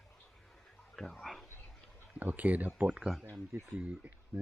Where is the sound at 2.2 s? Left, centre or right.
Centre.